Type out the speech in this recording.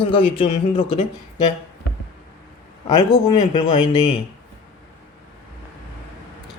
생각이 좀 힘들었거든. 그러니까 알고 보면 별거 아닌데.